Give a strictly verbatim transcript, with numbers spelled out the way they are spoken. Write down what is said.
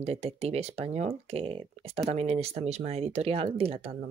Detective español que está también en esta misma editorial, Dilatando.